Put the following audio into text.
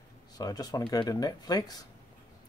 So I just want to go to Netflix.